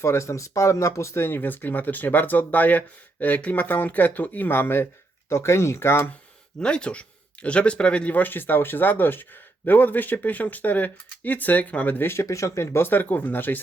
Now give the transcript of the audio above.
Forestem z palm na pustyni, więc klimatycznie bardzo oddaje klimat Amonkhetu i mamy tokenika. No i cóż, żeby sprawiedliwości stało się zadość, było 254 i cyk, mamy 255 boosterków w naszej.